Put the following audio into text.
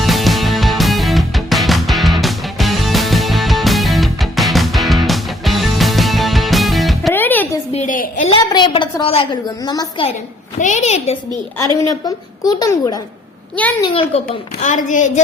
Radio HSBയുടെ എല്ലാ പ്രിയപ്പെട്ട ശ്രോതാക്കൾക്കും നമസ്കാരം. റേഡിയോ HSB, അറിവിനൊപ്പം കൂട്ടം കൂടാം. ഞാൻ നിങ്ങൾക്കൊപ്പം RJ.